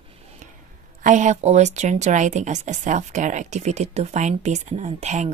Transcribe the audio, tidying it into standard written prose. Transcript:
I have always turned to writing as a self-care activity to find peace and untangle.